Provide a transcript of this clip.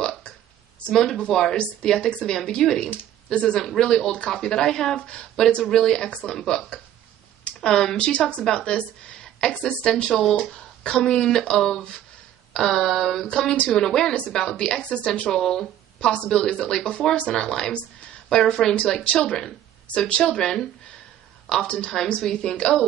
Book, Simone de Beauvoir's The Ethics of Ambiguity. This isn't a really old copy that I have, but it's a really excellent book. She talks about this existential coming to an awareness about the existential possibilities that lay before us in our lives by referring to like children. So children, oftentimes we think, oh,